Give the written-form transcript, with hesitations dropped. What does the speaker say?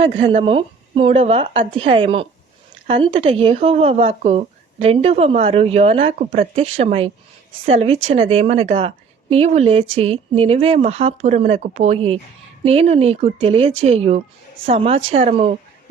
గ్రంథము 3వ అధ్యాయము. అంతట యెహోవా వాక్కు రెండవ మారు యోనాకు ప్రత్యక్షమై సెలవిచ్చినదేమనగా, నీవు లేచి నినివే మహాపురమునకు పోయి నేను నీకు తెలియజేయు సమాచారము.